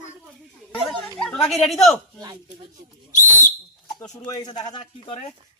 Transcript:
তো কাকি রেডি তো? তো শুরু হয়ে গেছে, দেখা যাক কি করে।